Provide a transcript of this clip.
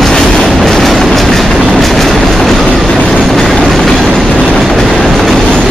(no speech)